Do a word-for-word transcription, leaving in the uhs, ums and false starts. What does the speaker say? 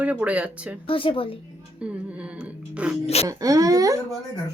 পড়ে যাচ্ছে। খসে বলে। হুম।